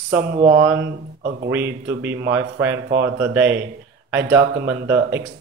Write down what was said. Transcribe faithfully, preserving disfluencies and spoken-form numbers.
Someone agreed to be my friend for the day. I document the.